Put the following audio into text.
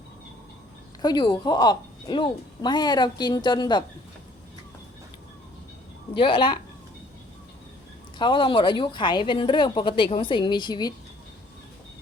เขาอยู่เขาออกลูกมาให้เรากินจนแบบ เยอะละ เขาต้องหมดอายุไขเป็นเรื่องปกติของสิ่งมีชีวิต